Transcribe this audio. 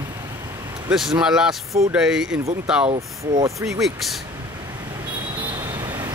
This is my last full day in Vũng Tàu for 3 weeks.